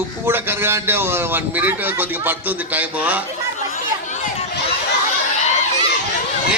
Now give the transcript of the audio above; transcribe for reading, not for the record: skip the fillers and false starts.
ఉప్పు కూడా కరగాలంటే 1 మినిట్ కొద్దిగా పడుతుంది టైము.